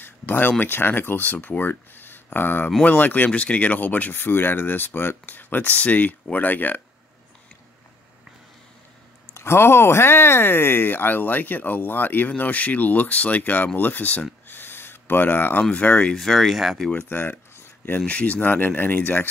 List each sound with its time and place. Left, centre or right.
0.0 s speech: left
3.3 s speech: left
4.1 s speech: left
9.3 s speech: left
14.5 s a sound: left
15.7 s speech: left
16.1 s speech: centre
17.1 s speech: left
18.0 s speech: left